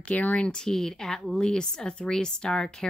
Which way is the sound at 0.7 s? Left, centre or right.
Centre.